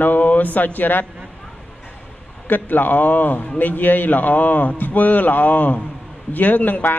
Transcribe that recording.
សុចរិតគិតល្អនិយាយល្អធ្វើល្អយើងនឹងបាន។